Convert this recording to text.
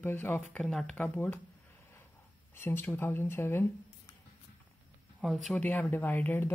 Of Karnataka board since 2007. Also, they have divided the